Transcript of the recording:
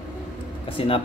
Kasi